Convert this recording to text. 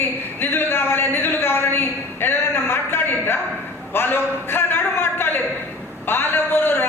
నిధులు కావాలి, నిధులు కావాలని ఏదైనా మాట్లాడిండ్రా? వాళ్ళు ఒక్కనాడు మాట్లాడలేదు. పాలమూరు.